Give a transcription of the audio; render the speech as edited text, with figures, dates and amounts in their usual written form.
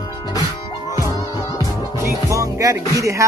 G-Funk gotta get it how.